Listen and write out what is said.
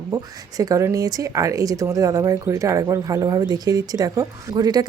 সে কারণে নিয়েছি। আর এই যে তোমাদের দাদাভাইয়ের ঘড়িটা আরেকবার ভালোভাবে দেখিয়ে দিচ্ছি, দেখো ঘড়িটা।